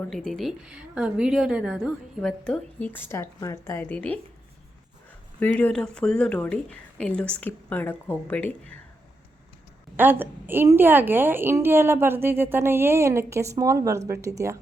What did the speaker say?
ಕೊಂಡಿದ್ದೀನಿ. ವಿಡಿಯೋನ ನಾನು ಇವತ್ತು ಈಗ ಸ್ಟಾರ್ಟ್ ಮಾಡ್ತಾ ಇದ್ದೀನಿ. ವಿಡಿಯೋನ ಫುಲ್ಲು ನೋಡಿ, ಎಲ್ಲೂ ಸ್ಕಿಪ್ ಮಾಡೋಕ್ಕೆ ಹೋಗಬೇಡಿ. ಅದು ಇಂಡಿಯಾಗೆ ಇಂಡಿಯಾ ಎಲ್ಲ ಬರ್ದಿದೆ ತಾನೇ? ಎ ಏನಕ್ಕೆ ಸ್ಮಾಲ್ ಬರೆದ್ಬಿಟ್ಟಿದ್ಯಾ?